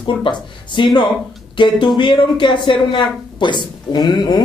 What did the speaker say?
Disculpas, sino que tuvieron que hacer un